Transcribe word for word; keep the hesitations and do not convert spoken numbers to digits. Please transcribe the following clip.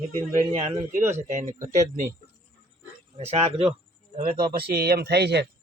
નીતિનભાઈને આનંદ કર્યો છે, કાંઈ ઘટે જ નહીં. અને શાક જો હવે તો પછી એમ થાય છે.